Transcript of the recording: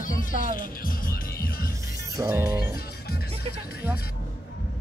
Sentado. So.